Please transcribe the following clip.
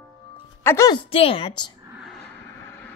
I just dance.